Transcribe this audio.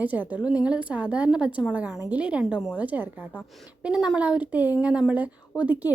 ചേർത്തുള്ളൂ. നിങ്ങൾ സാധാരണ പച്ചമുളകാണെങ്കിൽ രണ്ടോ മൂന്നോ ചേർക്കാം കേട്ടോ. പിന്നെ നമ്മൾ ആ ഒരു തേങ്ങ നമ്മൾ ഒതുക്കി.